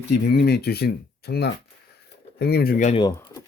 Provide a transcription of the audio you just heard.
집 형님이 주신 청남 형님 준 게 아니고.